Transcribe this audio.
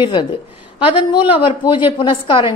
அதன் மூலம் அவர் பூஜை புனஸ்காரங்கள்.